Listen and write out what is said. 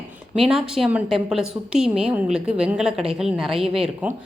மீனாட்சி அம்மன் டெம்பிளை சுற்றியுமே உங்களுக்கு வெண்கல கடைகள் நிறையவே இருக்கும்.